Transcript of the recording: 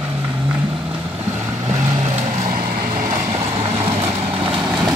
(no speech)